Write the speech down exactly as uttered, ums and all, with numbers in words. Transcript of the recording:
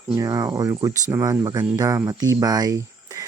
Niya, all goods naman, maganda, matibay.